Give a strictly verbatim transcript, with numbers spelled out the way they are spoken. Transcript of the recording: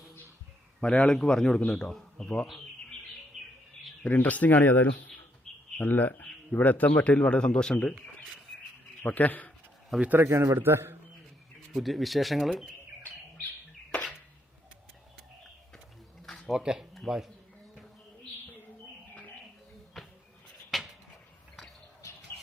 മലയാളിക്ക് പറഞ്ഞു കൊടുക്കുന്നത് കേട്ടോ. അപ്പോൾ ഒരു ഇൻട്രസ്റ്റിംഗ് ആണ്. ഏതായാലും നല്ല ഇവിടെ എത്താൻ പറ്റിയതിൽ വളരെ സന്തോഷമുണ്ട്. ഓക്കെ, അപ്പോൾ ഇത്രയൊക്കെയാണ് ഇവിടുത്തെ പുതിയ വിശേഷങ്ങൾ. Okay, bye.